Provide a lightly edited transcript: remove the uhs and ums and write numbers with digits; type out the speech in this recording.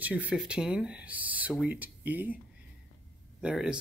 215, Suite E. There is